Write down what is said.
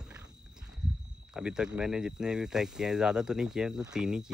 अभी तक मैंने जितने भी ट्रैक किए हैं, ज़्यादा तो नहीं किए हैं, मतलब 3 ही किए।